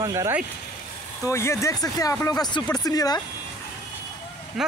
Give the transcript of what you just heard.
Right. तो ये देख सकते हैं आप लोगों का सुपर सीनियर है ना।